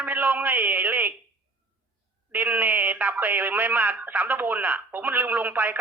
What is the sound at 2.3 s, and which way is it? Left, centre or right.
Speech, right.